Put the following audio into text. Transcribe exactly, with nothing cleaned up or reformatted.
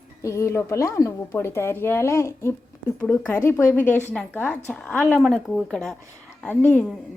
ఈ లోపల నువ్వు పొడి తయారు చేయాలి. ఇప్పుడు కర్రీ పొయ్యి మీద వేసినాక చాలా మనకు ఇక్కడ అన్నీ.